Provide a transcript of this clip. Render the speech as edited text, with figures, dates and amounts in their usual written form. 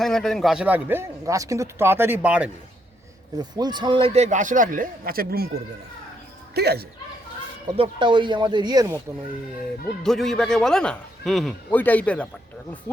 সানলাইটে গাছ রাখবে, গাছ কিন্তু তাড়াতাড়ি বাড়বে, কিন্তু ফুল সানলাইটে গাছ রাখলে গাছে ব্লুম করবে না, ঠিক আছে? কতকটা ওই আমাদের ইয়ের মতন, ওই বুদ্ধজয়ী ব্যাকে বলে না, হুম হুম ওই টাইপের ব্যাপারটা। এখন ফুল।